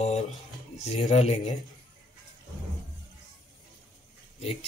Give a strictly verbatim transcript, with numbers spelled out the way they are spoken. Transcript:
और ज़ीरा लेंगे एक।